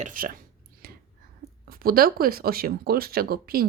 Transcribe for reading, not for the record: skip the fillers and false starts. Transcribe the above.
Pierwsze. W pudełku jest 8 kul, z czego 5